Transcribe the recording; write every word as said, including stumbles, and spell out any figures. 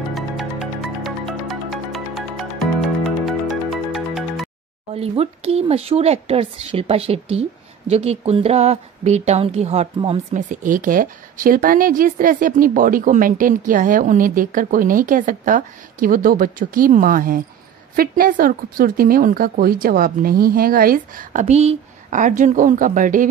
बॉलीवुड की मशहूर एक्टर्स शिल्पा शेट्टी, जो कि कुंद्रा बी टाउन की हॉट मॉम्स में से एक है। शिल्पा ने जिस तरह से अपनी बॉडी को मेंटेन किया है, उन्हें देखकर कोई नहीं कह सकता कि वो दो बच्चों की मां है। फिटनेस और खूबसूरती में उनका कोई जवाब नहीं है। गाइस, अभी आठ जून को उनका बर्थडे।